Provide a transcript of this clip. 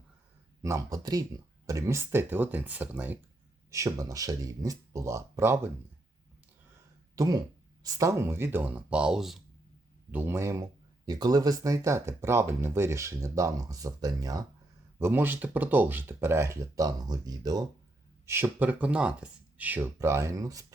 Нам потрібно перемістити один сірник, щоб наша рівність була правильною. Тому ставимо відео на паузу, думаємо, і коли ви знайдете правильне вирішення даного завдання, ви можете продовжити перегляд даного відео, щоб переконатися, що ви правильно.